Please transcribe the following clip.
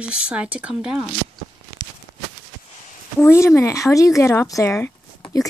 There's a slide to come down. Wait a minute, how do you get up there? You